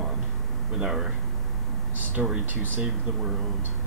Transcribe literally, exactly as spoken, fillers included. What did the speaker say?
On with our story to save the world.